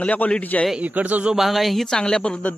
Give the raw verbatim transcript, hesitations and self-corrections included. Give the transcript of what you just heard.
चांगल्या क्वालिटीची आहे. इकडचा जो भाग आहे ही चांगल्या पद्धती.